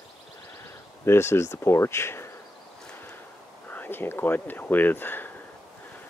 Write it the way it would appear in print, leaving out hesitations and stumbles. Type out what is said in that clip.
This is the porch. I can't quite with.